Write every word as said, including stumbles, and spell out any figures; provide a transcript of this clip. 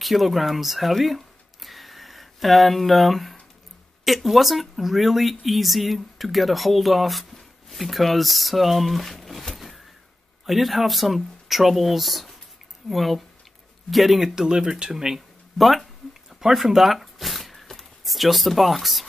kilograms heavy, and um, it wasn't really easy to get a hold of because um, I did have some troubles, well, getting it delivered to me. But apart from that, it's just a box.